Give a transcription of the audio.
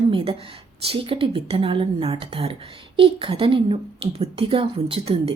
మీద చీకటి విత్తనాలను నాటుతారు. ఈ కథ నిన్ను బుద్ధిగా ఉంచుతుంది.